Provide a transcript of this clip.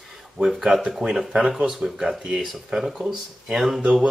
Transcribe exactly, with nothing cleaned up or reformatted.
We've got the Queen of Pentacles, we've got the Ace of Pentacles, and the Wheel.